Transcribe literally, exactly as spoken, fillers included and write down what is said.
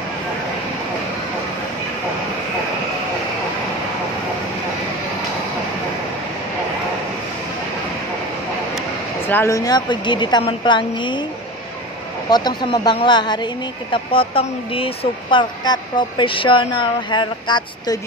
Selalunya pergi di Taman Pelangi, potong sama Bangla. Hari ini kita potong di Supercut Professional Haircut Studio.